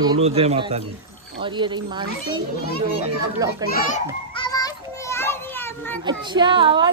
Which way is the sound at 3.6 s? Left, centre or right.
Centre.